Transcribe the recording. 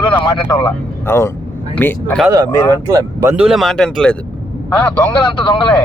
నా మాట వింటంలా. అవును, మీ కాదు, మీరు వెంటలే బంధువులే మాట వింటలేదు. దొంగలు అంత దొంగలే.